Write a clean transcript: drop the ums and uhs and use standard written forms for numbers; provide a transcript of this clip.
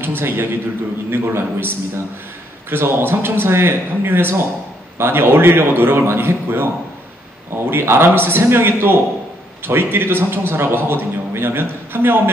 삼총사 이야기들도 있는 걸로 알고 있습니다. 그래서 삼총사에 합류해서 많이 어울리려고 노력을 많이 했고요. 우리 아라미스 3명이 또 저희끼리도 삼총사라고 하거든요. 왜냐하면 한 명 한